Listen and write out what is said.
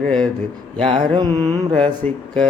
யாரும் ரசிக்க.